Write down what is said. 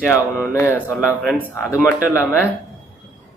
ஆகணும்னு சொல்லலாம் ஃப்ரெண்ட்ஸ். அது மட்டும் இல்லாமல்.